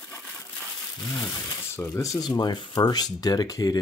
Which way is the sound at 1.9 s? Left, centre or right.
Left.